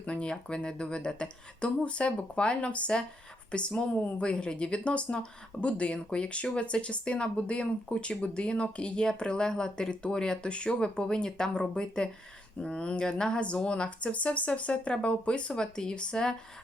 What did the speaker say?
Ніяк ви не доведете. Тому все, буквально все в письмовому вигляді. Відносно будинку, якщо ви це частина будинку чи будинок і є прилегла територія, то що ви повинні там робити на газонах? Це все-все-все треба описувати і все.